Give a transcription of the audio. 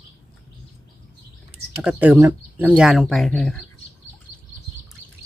แล้วก็เติมน้ำยาลงไปเลยค่ะ